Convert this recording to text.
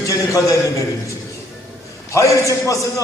Ülkenin kaderini belirleyecek. Hayır çıkmasını.